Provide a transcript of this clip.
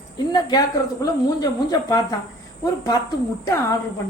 இன்னும் கேட்கறதுக்குள்ளே மூஞ்ச மூஞ்ச பார்த்தான். ஒரு 10 முட்டை ஆர்டர் பண்ண.